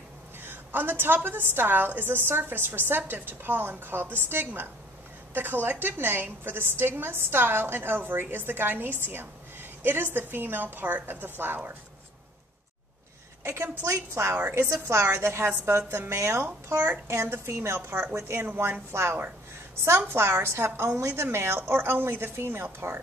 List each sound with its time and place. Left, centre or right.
0.4 s a woman's voice: right
13.6 s a woman's voice: right
14.5 s a woman's voice: right
16.7 s a child's voice: right
17.6 s a woman's voice: right